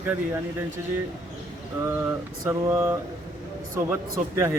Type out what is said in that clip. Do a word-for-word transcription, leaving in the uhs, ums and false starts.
अधिकारी आणि त्यांचे जे अ, सर्व सोबत सोबते आहेत.